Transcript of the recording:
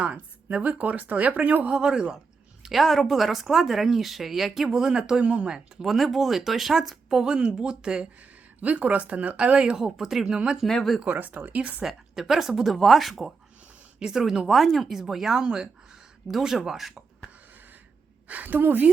Не використали. Я про нього говорила. Я робила розклади раніше, які були на той момент. Вони були. Той шанс повинен бути використаний, але його в потрібний момент не використали. І все. Тепер все буде важко. І з руйнуванням, і з боями. Дуже важко. Тому